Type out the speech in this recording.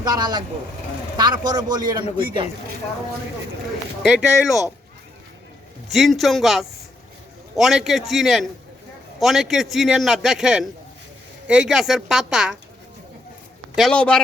জানা লাগবো, তারপরে বলি এটা কি গাছ। এটা হলো জিনচং গাছ। অনেকে চিনেন, অনেকে চিনেন না। দেখেন এই গাছের পাতা অ্যালোভেরা।